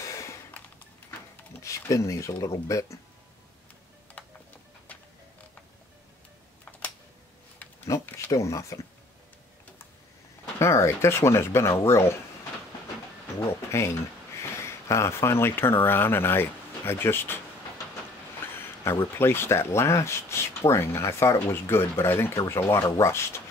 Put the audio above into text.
Spin these a little bit. Nope, still nothing. Alright, this one has been a real, real pain. I finally turn around and I replaced that last spring. I thought it was good, but I think there was a lot of rust.